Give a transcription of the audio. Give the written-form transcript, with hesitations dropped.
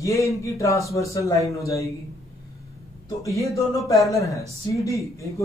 ये इनकी transversal line हो जाएगी। तो ये दोनों पैरेलल हैं, CD एक।